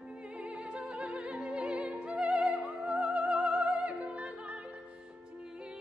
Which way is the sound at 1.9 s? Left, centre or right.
Centre.